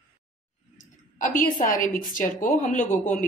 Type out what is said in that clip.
अब ये सारे मिक्सचर को हम लोगों को